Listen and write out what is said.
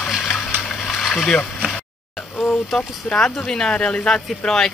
Studio. U toku su radovi na realizaciji projekta.